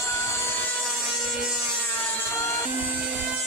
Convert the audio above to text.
(no speech)